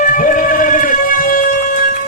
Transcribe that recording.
जोरदार टाळ्या.